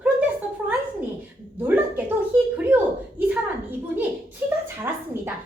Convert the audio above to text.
그런데 surprisingly, 놀랍게도 he grew, 이 사람이, 이분이 키가 자랐습니다.